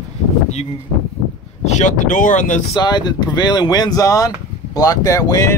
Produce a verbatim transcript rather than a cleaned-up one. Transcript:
You can shut the door on the side that prevailing wind's on, block that wind.